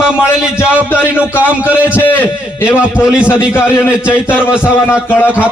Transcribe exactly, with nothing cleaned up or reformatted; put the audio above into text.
મળેલી જવાબદારીનું કામ કરે છે, એવા પોલીસ અધિકારીઓને ચૈતર વસાવાના કડક.